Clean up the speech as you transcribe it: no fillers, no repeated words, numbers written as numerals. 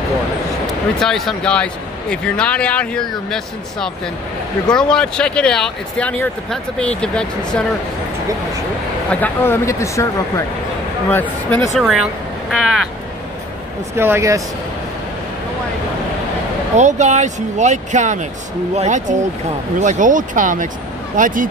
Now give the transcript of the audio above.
Let me tell you something, guys. If you're not out here, you're missing something. You're going to want to check it out. It's down here at the Pennsylvania Convention Center. Did you get my shirt? Oh, let me get this shirt real quick. I'm going to spin this around. Let's go, I guess. Old guys who like comics. Who like old comics. Who like old comics.